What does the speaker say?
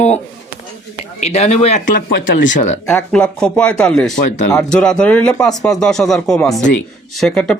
এটা নেবো 1,45,000। 1,45,000। 45। আর জোড়া ধরে নিলে 5-5 10,000 কম আছে। জি। সেক্ষেত্রে।